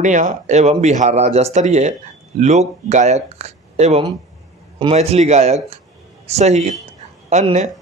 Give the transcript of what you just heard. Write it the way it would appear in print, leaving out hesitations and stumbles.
पूर्णिया एवं बिहार राज्य स्तरीय लोक गायक एवं मैथिली गायक सहित अन्य।